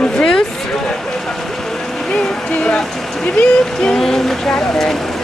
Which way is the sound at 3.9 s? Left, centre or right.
Centre.